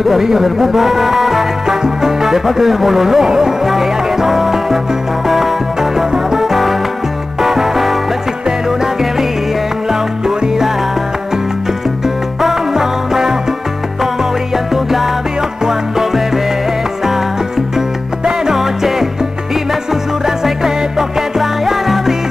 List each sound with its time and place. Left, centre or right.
0.0 s speech: centre
1.8 s music: centre
9.8 s music: centre
12.7 s music: centre
14.7 s music: centre
18.5 s music: centre